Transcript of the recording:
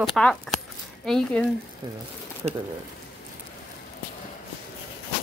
Fox, and you can Here you go. Put that back.